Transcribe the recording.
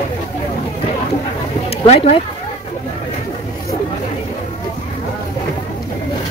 Wait, wait.